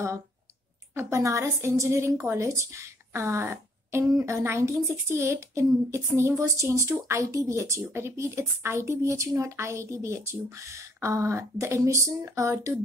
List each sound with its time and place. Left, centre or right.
0.9 s a woman's voice: right